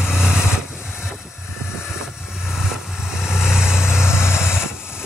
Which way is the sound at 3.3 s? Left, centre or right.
Centre.